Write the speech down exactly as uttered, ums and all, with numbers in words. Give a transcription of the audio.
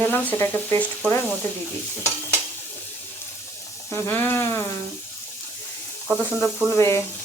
এলাম, সেটাকে পেস্ট করে এর মধ্যে দিয়ে দিয়েছি। হুম হুম কত সুন্দর ফুলবে।